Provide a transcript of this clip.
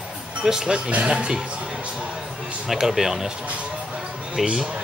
We're slightly nutty. I gotta be honest. B.